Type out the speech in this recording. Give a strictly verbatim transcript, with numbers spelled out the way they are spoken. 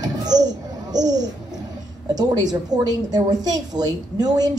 Oh, oh. Authorities reporting there were thankfully no injuries.